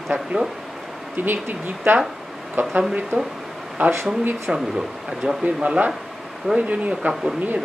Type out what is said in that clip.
থাকলো। তিনি একটি গীতা, কথামৃত আর সঙ্গীত সংগ্রহ আর জপের মালা, প্রয়োজনীয় কাপড় নিয়ে।